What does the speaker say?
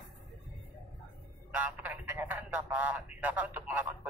Nah, untuk kami tanyakan, Bapak bisa untuk melakukan